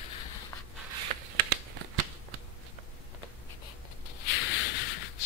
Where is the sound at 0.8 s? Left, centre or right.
Right.